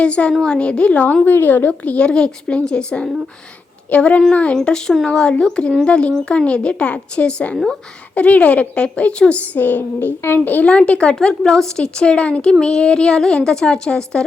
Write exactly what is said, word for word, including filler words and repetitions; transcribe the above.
చేశాను అనేది లాంగ్ వీడియోలో క్లియర్గా ఎక్స్ప్లెయిన్ చేశాను. ఎవరన్నా ఇంట్రెస్ట్ ఉన్న వాళ్ళు క్రింద లింక్ అనేది ట్యాగ్ చేశాను, రీడైరెక్ట్ అయిపోయి చూసేయండి. అండ్ ఇలాంటి cut work blouse stitch చేయడానికి మీ ఏరియాలో ఎంత ఛార్జ్ చేస్తారు?